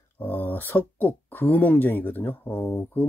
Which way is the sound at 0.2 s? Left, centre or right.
Left.